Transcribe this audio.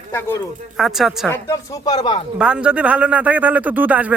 একটা গরু। আচ্ছা আচ্ছা, একদম সুপার বান। বান যদি ভালো না থাকে তাহলে তো দুধ আসবে।